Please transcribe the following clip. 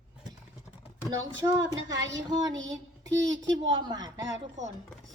น้องชอบนะคะ ยี่ห้อนี้ที่วอลมาร์ทนะคะทุกคน